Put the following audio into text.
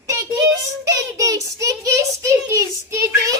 টিকিস টিকিস টিকিস টিকিস টিকিস।